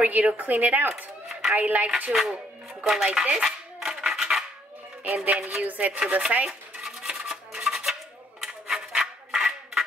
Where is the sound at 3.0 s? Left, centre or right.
Centre.